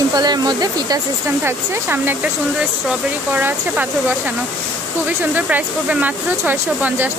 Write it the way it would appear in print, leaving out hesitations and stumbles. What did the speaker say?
সিম্পলের মধ্যে ফিতা সিস্টেম থাকছে, সামনে একটা সুন্দর স্ট্রবেরি করা আছে, পাথর বসানো, খুবই সুন্দর। প্রাইস পড়বে মাত্র 650।